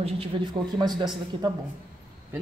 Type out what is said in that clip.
A gente verificou aqui, mas o dessa daqui tá bom.